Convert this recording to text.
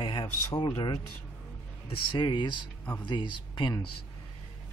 I have soldered the series of these pins.